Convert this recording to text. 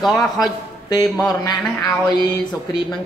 ក៏ហុចទេពមរណៈនេះឲ្យសុគ្រីពនឹង។